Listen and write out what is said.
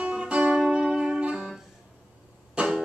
(no speech)